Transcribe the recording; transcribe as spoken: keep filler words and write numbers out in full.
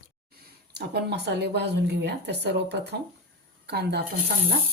आपण मसाले भाजून घेऊया. तर सर्वप्रथम कांदा आपण चांगला.